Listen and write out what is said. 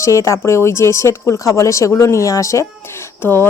তারপরে ওই যে শ্বেত কুলখা বলে সেগুলো নিয়ে আসে। তো।